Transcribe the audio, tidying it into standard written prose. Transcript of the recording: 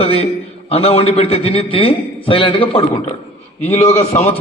అన్నం వండి పెడితే తిని తిని సైలెంట్గా పడుకుంటాడు. ఈలోగా సంవత్సరం.